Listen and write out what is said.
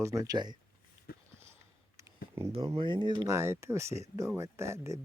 Означає? Думаю, не знаєте всі. Думаєте, де.